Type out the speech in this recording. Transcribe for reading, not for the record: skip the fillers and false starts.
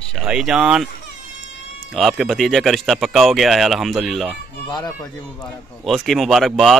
भाईजान, आपके भतीजे का रिश्ता पक्का हो गया है, अल्हम्दुलिल्लाह। मुबारक हो जी, मुबारक हो। उसकी मुबारकबाद।